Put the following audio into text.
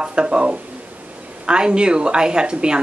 Off the boat. I knew I had to be on.